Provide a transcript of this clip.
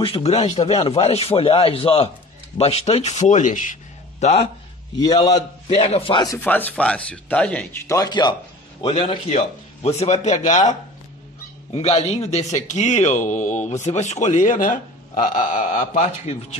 Grande, tá vendo? Várias folhagens, ó. Bastante folhas, tá? E ela pega fácil, fácil, fácil, tá, gente? Então aqui, ó. Olhando aqui, ó. Você vai pegar um galinho desse aqui, ou você vai escolher, né? A parte que